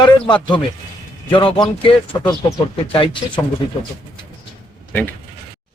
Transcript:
মাধ্যমে জনগণকে সতর্ক করতে চাইছে, সংগঠিত করতে চাইছে। Thank you.